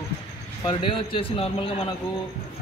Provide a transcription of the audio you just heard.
per day వచ్చేసి నార్మల్గా మనకు